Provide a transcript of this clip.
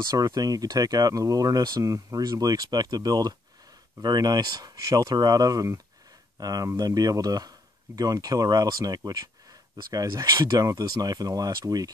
The sort of thing you could take out in the wilderness and reasonably expect to build a very nice shelter out of, and then be able to go and kill a rattlesnake, which this guy's actually done with this knife in the last week.